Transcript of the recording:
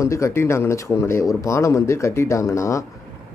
வந்து கட்டிட்டாங்கன்னு வச்சுக்கோங்களேன். ஒரு பாலம் வந்து கட்டிட்டாங்கன்னா.